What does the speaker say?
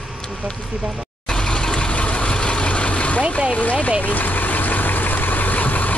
You supposed to see Baba? Wait, baby, wait, baby.